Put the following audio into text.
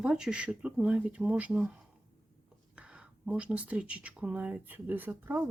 Бачу, що тут навіть можна стрічечку навіть сюди заправити.